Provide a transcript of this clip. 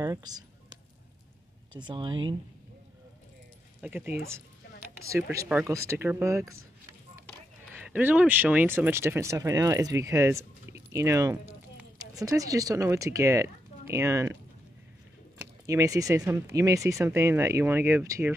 Design. Look at these super sparkle sticker books. The reason why I'm showing so much different stuff right now is because, you know, sometimes you just don't know what to get, and you may see something that you want to give to your